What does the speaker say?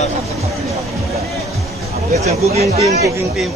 Chwng cooking team, cooking team.